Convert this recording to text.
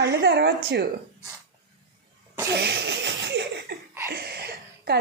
కళ్ళు తెరవచ్చు.